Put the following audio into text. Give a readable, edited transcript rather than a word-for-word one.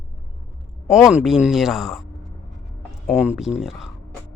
10.000 lira. 10.000 lira.